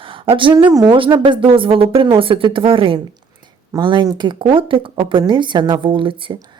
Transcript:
Адже не можна без дозволу приносити тварин. Маленький котик опинився на вулиці.